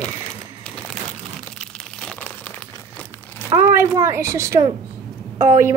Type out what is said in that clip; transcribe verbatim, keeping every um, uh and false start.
All I want is just don't. Oh, you.